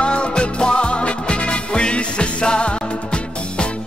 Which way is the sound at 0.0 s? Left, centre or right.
Left.